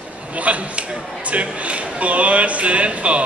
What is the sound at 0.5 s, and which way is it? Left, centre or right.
Speech, right.